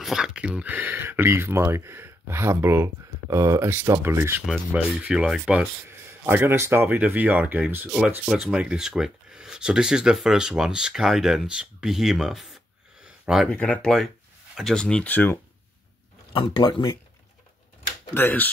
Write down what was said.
Fucking leave my humble establishment, maybe if you like. But I'm gonna start with the VR games. Let's make this quick. So this is the first one, Skydance Behemoth. Right, we're gonna play. I just need to unplug me this.